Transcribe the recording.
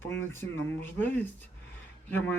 Повноцінна можливість. Я маю.